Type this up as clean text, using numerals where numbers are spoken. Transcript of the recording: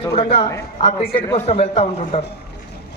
కూడా ఆ క్రికెట్ కోసం వెళ్తూ ఉంటుంటారు.